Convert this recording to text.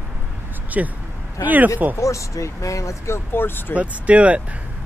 It's just beautiful. 4th Street, man. Let's go 4th Street. Let's do it.